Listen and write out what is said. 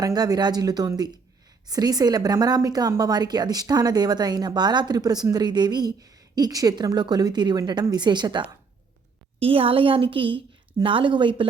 విరాజిల్లుతోంది. శ్రీశైల భ్రమరాంబిక అమ్మవారికి అధిష్టాన దేవత అయిన బాలా త్రిపుర సుందరీదేవి ఈ క్షేత్రంలో కొలువుతీరి ఉండటం విశేషత. ఈ ఆలయానికి నాలుగు వైపులా.